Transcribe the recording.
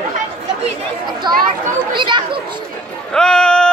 Daar komt ze.